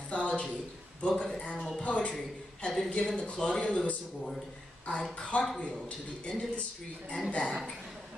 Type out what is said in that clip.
Anthology, Book of Animal Poetry, had been given the Claudia Lewis Award, I cartwheeled to the end of the Street and back.